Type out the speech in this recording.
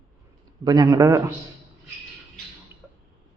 അപ്പോൾ ഞങ്ങളുടെ.